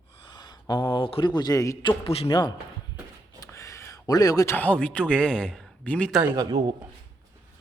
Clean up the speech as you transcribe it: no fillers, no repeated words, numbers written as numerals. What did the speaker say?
그리고 이제 이쪽 보시면 원래 여기 저 위쪽에 미미따이가 요.